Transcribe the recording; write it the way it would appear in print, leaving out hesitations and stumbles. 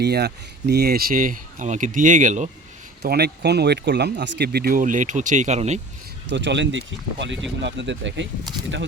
নিয়ে এসে আমাকে দিয়ে গেল। তো অনেকক্ষণ ওয়েট করলাম, আজকে ভিডিও লেট হচ্ছে এই কারণেই। তো চলেন দেখি কোয়ালিটিগুলো আপনাদের দেখাই। এটা।